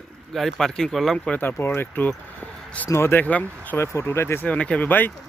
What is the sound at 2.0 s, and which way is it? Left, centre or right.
Vehicle, left.